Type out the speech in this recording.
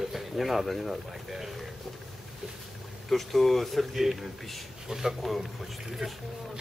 Не надо, не надо. То, что Сергей, блин, пищит. Вот такой он хочет, видишь?